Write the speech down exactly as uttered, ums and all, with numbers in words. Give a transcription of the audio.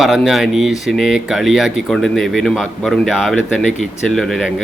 പറഞ്ഞ അനീഷിനെ കളിയാക്കിക്കൊണ്ട് നെവിനും അക്ബറും രാവിലെ തന്നെ കിച്ചണിലൊരു രംഗം.